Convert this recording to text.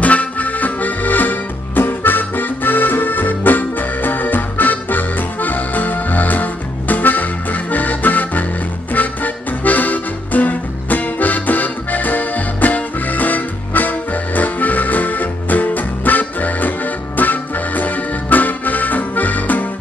(no speech)